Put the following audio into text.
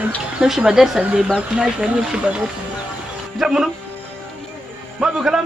Namshi madrasa ze baki nas tani yamshi madrasa. Ita munu? Ma fi kalam.